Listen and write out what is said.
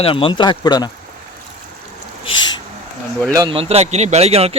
ನಾನು ಮಂತ್ರ ಹಾಕ್ಬಿಡೋಣ. ಒಂದು ಒಳ್ಳೆ ಒಂದು ಮಂತ್ರ ಹಾಕಿನಿ ಬೆಳಗ್ಗೆ ನೋಡಕ್ಕೆ.